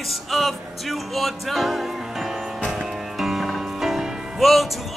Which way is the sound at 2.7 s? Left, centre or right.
Centre.